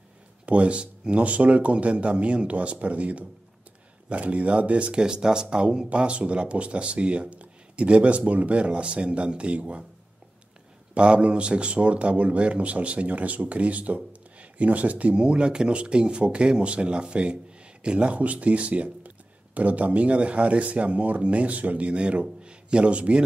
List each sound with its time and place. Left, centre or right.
0.5 s speech: right
11.0 s speech: right
15.1 s speech: right